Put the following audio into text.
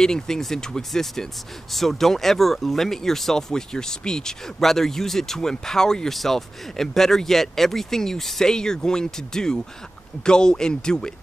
Things into existence. So don't ever limit yourself with your speech, rather use it to empower yourself, and better yet, everything you say you're going to do, go and do it.